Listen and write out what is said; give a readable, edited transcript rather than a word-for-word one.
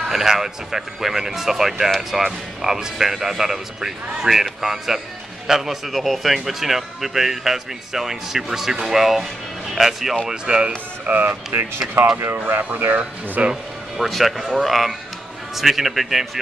And how it's affected women and stuff like that. So I was a fan of that. I thought it was a pretty creative concept. Haven't listened to the whole thing, but you know, Lupe has been selling super, super well, as he always does. Big Chicago rapper there, so worth checking for. Speaking of big names, we